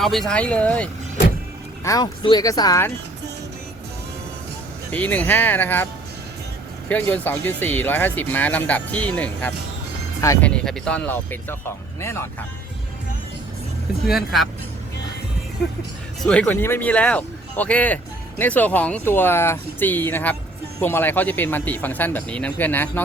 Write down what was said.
เอาไปใช้เลย เอาดูเอกสาร ปี 15 นะครับ เครื่องยนต์ 2.4 150 ม้าลำดับที่ 1 ครับอาคเนย์แคปิตอลเราเป็นเจ้าของแน่นอนครับ เพื่อนๆครับ สวยกว่านี้ไม่มีแล้ว โอเค ในส่วนของตัว G นะครับพวงมาลัยเขาจะเป็น multifunction แบบนี้นะเพื่อนนะนอก